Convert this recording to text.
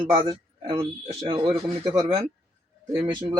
Budget ওইরকম নিতে পারবেন। তো এই মেশিনগুলো।